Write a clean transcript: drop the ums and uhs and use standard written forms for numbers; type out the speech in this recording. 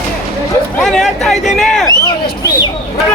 ನಾನು ಹೇಳ್ತಾ ಇದ್ದೀನಿ.